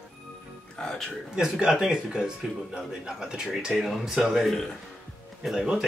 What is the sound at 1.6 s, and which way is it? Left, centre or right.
A man's voice, centre.